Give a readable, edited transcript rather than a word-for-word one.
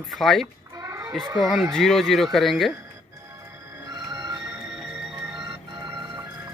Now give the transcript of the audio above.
5, इसको हम 0 0 करेंगे।